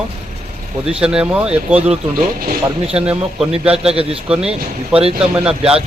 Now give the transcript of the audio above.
Position ఏమో ఎక్కువ వదులుతుండు, permission ఏమో కొన్ని బ్యాచ్లకే తీసుకొని విపరీతమైన బ్యాచ్.